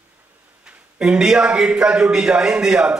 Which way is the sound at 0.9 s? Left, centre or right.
Centre.